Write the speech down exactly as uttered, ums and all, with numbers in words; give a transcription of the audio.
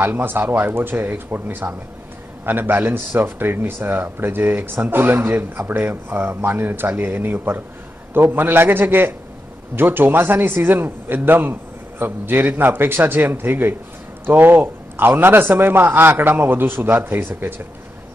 હાલમાં સારો આવ્યો છે એક્સપોર્ટની સામે અને બેલેન્સ ઓફ ટ્રેડની આપણે જે એક સંતુલન જે આપણે માનીને ચાલીએ એની ઉપર, તો મને લાગે છે કે જો ચોમાસાની સિઝન એકદમ જે રીતના અપેક્ષા છે એમ થઈ ગઈ તો આવનારા સમયમાં આ આંકડામાં વધુ સુધાર થઈ શકે છે.